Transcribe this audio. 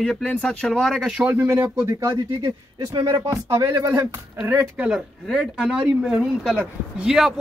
ये प्लेन साथ शलवार है, शॉल भी मैंने आपको दिखा दी, ठीक है। इसमें मेरे पास अवेलेबल है red colour, red अनारी मैरून कलर, ये आप।